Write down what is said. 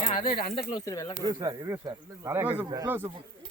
அதே அந்த க்ளோஸ் வெள்ளை. இருக்கு சார், இருக்கு சார். தலை எங்க இருக்கு சார்? க்ளோஸ்.